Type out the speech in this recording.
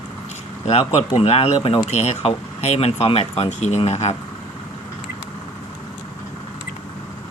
แล้วกดปุ่มล่างเลือกเป็นโอเคให้มัน format ก่อนทีนึงนะครับ